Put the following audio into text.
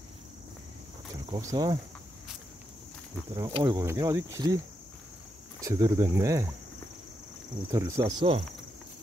걱정할 거 없어. 이따가 어이구, 여기는 아직 길이 제대로 됐네. 울타리를 쌌어.